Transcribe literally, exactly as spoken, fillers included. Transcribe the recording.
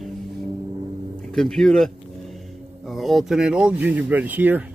Computer, uh, alternate, all gingerbread is here.